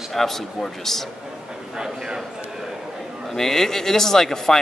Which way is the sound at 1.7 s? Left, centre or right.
Centre.